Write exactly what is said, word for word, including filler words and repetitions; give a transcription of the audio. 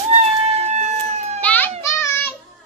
Bye bye.